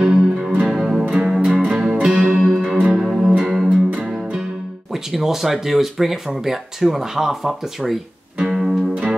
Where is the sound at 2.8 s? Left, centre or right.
Centre.